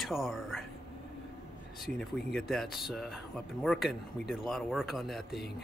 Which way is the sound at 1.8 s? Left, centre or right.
Centre.